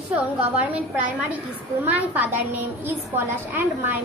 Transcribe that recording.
Government Primary School. My father name is Palash and my